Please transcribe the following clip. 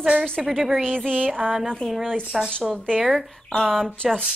Are super duper easy, nothing really special there. Just